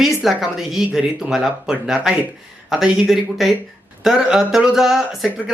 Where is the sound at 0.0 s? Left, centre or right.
Centre.